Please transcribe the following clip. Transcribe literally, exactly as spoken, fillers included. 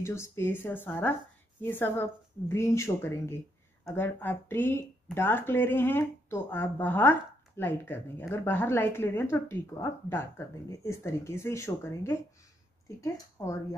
जो स्पेस है सारा, ये सब आप ग्रीन शो करेंगे। अगर आप ट्री डार्क ले रहे हैं तो आप बाहर लाइट कर देंगे, अगर बाहर लाइट ले रहे हैं तो ट्री को आप डार्क कर देंगे। इस तरीके से शो करेंगे, ठीक है। और।